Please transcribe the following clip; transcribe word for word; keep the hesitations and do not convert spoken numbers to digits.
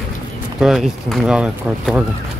To je isto nedaleko od toga.